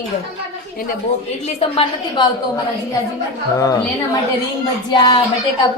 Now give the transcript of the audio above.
એને બહુ ઇડલી સંભાર નથી ભાવતો મારા જીજાજીને, એટલે એના માટે રીંગ ભજીયા, બટેકા.